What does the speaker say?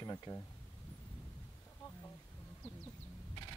Okay.